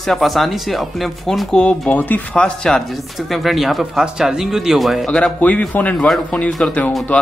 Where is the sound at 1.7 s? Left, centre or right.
Left.